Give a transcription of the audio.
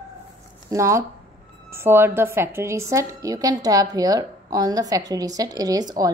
Now for the factory reset, you can tap here on the factory reset, erase all.